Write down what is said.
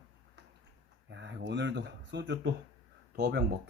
야, 오늘도 소주 또 두어 병 먹.